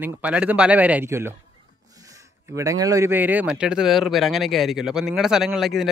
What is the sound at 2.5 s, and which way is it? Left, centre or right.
Speech, centre.